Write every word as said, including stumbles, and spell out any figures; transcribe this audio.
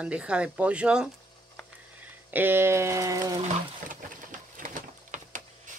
Bandeja de pollo. Eh,